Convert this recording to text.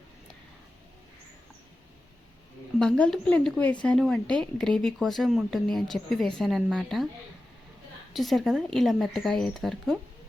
బంగాళదుంపలు ఎందుకు వేసాను అంటే గ్రేవీ కోసం ఉంటుంది అని చెప్పి వేసాను అనమాట. చూసారు కదా, ఇలా మెత్తగా అయ్యేంత వరకు.